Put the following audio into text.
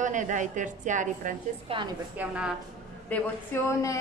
Dai terziari francescani, perché è una devozione